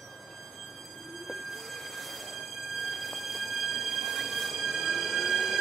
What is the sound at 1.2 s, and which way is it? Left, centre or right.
Train, centre.